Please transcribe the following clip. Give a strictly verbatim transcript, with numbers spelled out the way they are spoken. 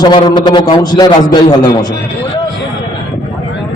সভার অন্যতম কাউন্সিলর রাসবিহারী হালদার মশাই।